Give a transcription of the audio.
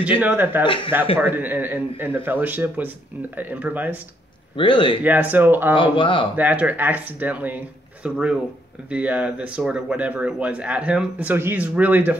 Did you know that part in the Fellowship was improvised? Really? Yeah. So Oh, wow. The actor accidentally threw the sword or whatever it was at him, and so he's really